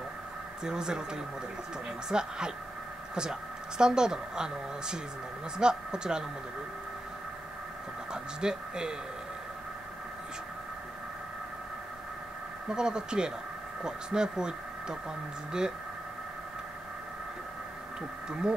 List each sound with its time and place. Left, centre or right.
0.7 s a woman's voice: centre
8.1 s speech: centre
12.6 s a woman's voice: centre